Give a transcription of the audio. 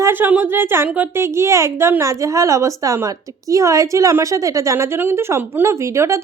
সমুদ্রে চান করতে গিয়ে একদম নাজেহাল অবস্থা আমার। তো কী হয়েছিল আমার সাথে এটা জানার জন্য কিন্তু সম্পূর্ণ ভিডিওটা।